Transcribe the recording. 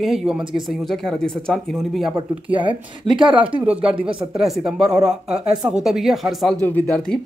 हैं, युवा मंच के संयोजक हैं राजेश सचान, इन्होंने भी यहाँ पर ट्वीट किया है। लिखा है राष्ट्रीय रोजगार दिवस 17 सितंबर, और ऐसा होता भी है हर साल जो विद्यार्थी।